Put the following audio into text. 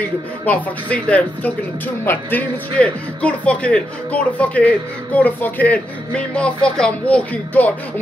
Motherfuckers eat there, talking to my demons, yeah. Go the fuck in, go the fuck in, go the fuck in. Me, motherfucker, I'm walking God. I'm